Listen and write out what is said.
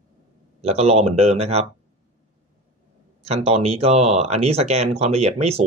แล้วก็รอเหมือนเดิมนะครับ ขั้นตอนนี้ก็อันนี้สแกนความละเอียดไม่สูง